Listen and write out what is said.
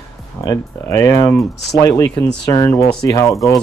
I am slightly concerned. We'll see how it goes.